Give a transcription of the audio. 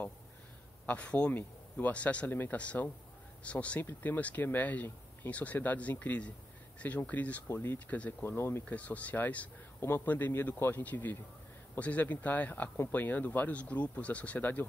A fome e o acesso à alimentação são sempre temas que emergem em sociedades em crise, sejam crises políticas, econômicas, sociais ou uma pandemia do qual a gente vive. Vocês devem estar acompanhando vários grupos da sociedade.